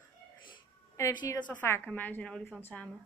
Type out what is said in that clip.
En zie je dat wel vaker, muis en olifant samen?